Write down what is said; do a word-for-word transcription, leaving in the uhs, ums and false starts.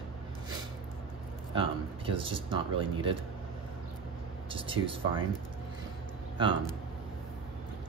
Um, because it's just not really needed. Just two's fine. Um,